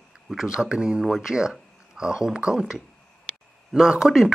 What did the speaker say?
which was happening in Wajir, her home county. Now, according